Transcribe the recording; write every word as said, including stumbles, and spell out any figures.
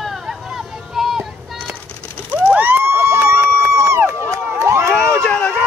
Go, Jenna, go!